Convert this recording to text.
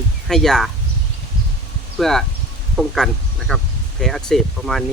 ให้ยา เพื่อป้องกันนะครับ แผลอักเสบประมาณนี้